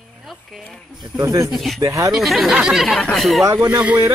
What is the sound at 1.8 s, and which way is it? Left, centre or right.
Speech, right.